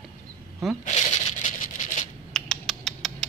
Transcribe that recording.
Hả?